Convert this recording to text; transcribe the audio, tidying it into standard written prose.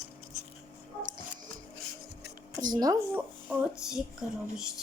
Знову оці коробочці.